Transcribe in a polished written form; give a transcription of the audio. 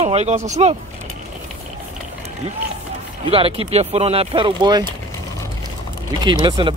Why you going so slow? You got to keep your foot on that pedal, boy. You keep missing the